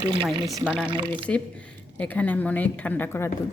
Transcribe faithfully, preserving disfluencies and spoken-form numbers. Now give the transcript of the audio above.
মাইনিস বানানোর রেসিপি। এখানে আমি অনেক ঠান্ডা করা দুধ।